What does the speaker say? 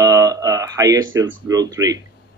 higher sales growth rate.